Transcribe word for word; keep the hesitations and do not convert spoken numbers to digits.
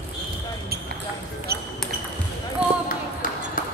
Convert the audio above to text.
O, pięknie.